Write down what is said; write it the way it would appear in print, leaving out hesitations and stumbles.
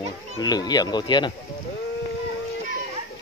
lwm ib yam nkaus thiab na.